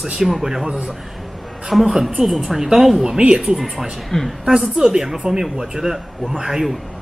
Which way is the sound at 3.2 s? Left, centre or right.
Right.